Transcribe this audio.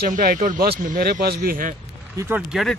Same day I told boss, मेरे पास भी है. He told, get it.